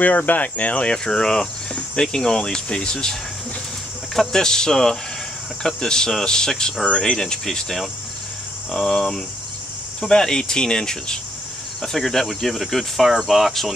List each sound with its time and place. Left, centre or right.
0.0 s speech: left; by 13.7 s centre